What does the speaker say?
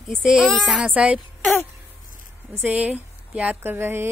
इसे विसाना साहब उसे प्यार कर रहे।